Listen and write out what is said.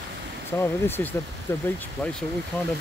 So either this is the beach place or we kind of